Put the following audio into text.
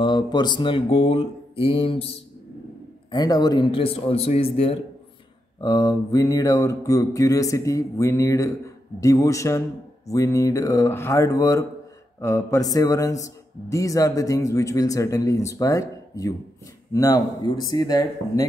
Personal goal, aims and our interest also is there. We need our curiosity, we need devotion, we need hard work, perseverance. These are the things which will certainly inspire you. Now you would see that next.